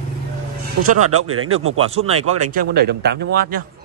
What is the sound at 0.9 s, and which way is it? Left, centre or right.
Speech, right.